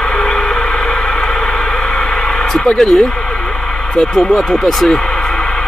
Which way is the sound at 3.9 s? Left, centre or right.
Centre.